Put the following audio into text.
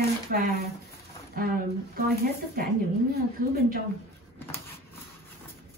Và coi hết tất cả những thứ bên trong.